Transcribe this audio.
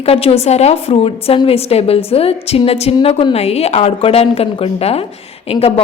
ఇక్కడ చూసారా, fruits and vegetables చిన్న చిన్నగా ఉన్నాయి, ఆడుకోవడానికి అనుకుంటా. ఇంకా.